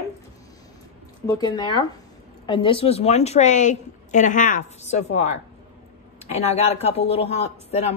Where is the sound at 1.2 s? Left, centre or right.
Centre.